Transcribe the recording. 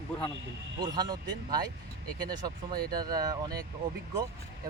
বুরহানুদ্দিন। বুরহানুদ্দিন ভাই এখানে সবসময় এটার অনেক অভিজ্ঞ।